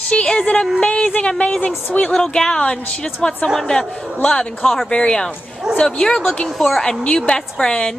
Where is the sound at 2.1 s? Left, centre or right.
Centre.